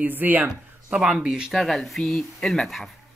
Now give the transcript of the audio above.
Museum. طبعا بيشتغل في المتحف.